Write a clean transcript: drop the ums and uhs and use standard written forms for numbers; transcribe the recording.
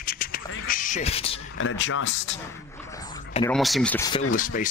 shift and adjust, and it almost seems to fill the space.